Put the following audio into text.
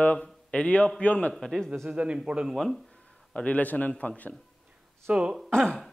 The area of pure mathematics, this is an important one, relation and function. So,